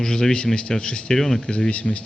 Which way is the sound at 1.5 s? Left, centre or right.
Left.